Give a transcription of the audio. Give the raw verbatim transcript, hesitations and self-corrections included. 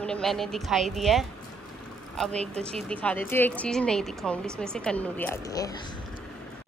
मैंने दिखाई दिया है, अब एक दो चीज़ दिखा देती हूँ, एक चीज़ नहीं दिखाऊंगी, इसमें से कन्नू भी आ गई है।